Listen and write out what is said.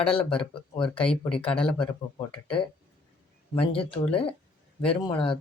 கடலைப்பருப்பு ஒரு கைப்பிடி கடலைப்பருப்பு போட்டுட்டு மஞ்சத்தூள், வெறும் மிளகா.